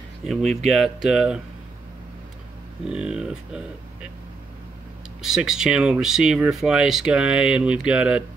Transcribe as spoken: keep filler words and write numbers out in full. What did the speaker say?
And we've got uh, uh, six channel receiver, FlySky, and we've got a